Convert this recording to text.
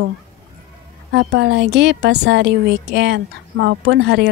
Apalagi pas hari weekend maupun hari.